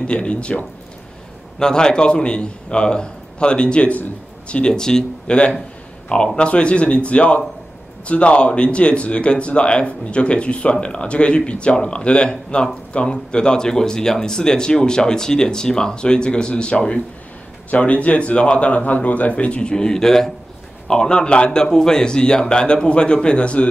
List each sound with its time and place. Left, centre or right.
0.0 s speech: left